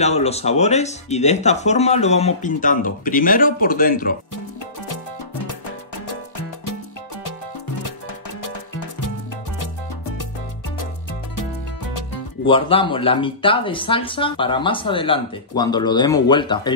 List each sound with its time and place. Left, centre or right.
0.0 s a man's voice: centre
12.4 s speech: centre